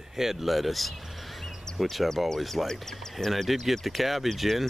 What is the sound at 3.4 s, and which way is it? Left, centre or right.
Speech, centre.